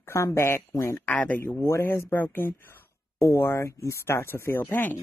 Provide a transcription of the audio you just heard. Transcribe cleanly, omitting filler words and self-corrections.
Come back when either your water has broken or you start to feel pain.